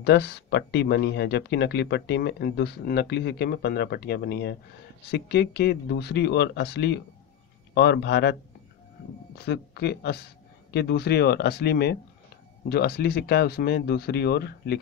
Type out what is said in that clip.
10 पट्टी बनी है, जबकि नकली सिक्के में 15 पट्टियां बनी हैं। सिक्के के दूसरी ओर असली और भारत सिक्के के दूसरी ओर असली में जो असली सिक्का है उसमें दूसरी ओर लिखा।